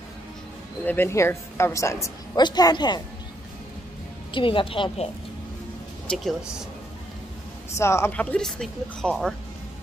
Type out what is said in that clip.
And they've been here ever since. Where's Pan Pan? Give me my Pan Pan. Ridiculous. So I'm probably gonna sleep in the car.